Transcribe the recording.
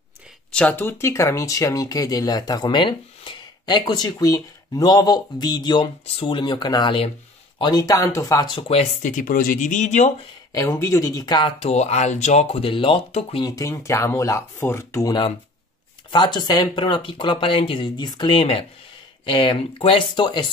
Ciao a tutti cari amici e amiche del Tarotman, eccoci qui, nuovo video sul mio canale. Ogni tanto faccio queste tipologie di video, è un video dedicato al gioco del lotto, quindi tentiamo la fortuna. Faccio sempre una piccola parentesi, disclaimer, questo è